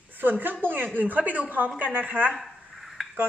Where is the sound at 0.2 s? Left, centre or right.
Right.